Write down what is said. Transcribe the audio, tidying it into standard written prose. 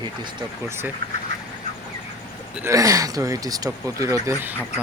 Heat stroke করছে। তো heat stroke প্রতিরোধে আপনার।